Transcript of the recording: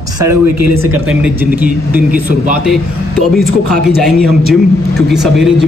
सड़े हुए केले से करते हैं अपनी जिंदगी दिन की शुरुआतें। तो अभी इसको खा के जाएंगे हम जिम, क्योंकि सवेरे जिम।